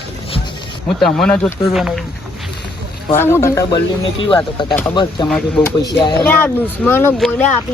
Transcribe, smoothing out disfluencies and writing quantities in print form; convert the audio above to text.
હું તમને જોતો હતો નહીં. વાતો કરતા બલ્લી ને કેવી વાતો કરતા ખબર છે? તમારે બહુ પૈસા આયા. એટલે આ દુશ્મનો ગોડા આપી.